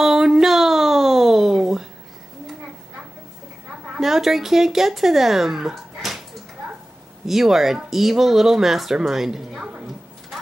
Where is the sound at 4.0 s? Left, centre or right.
Centre.